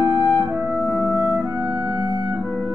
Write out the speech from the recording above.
(no speech)